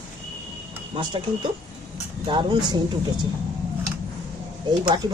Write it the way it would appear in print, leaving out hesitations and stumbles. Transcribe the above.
মাছটা কিন্তু দারুণ সেন্ট উঠেছে। এই বাটি।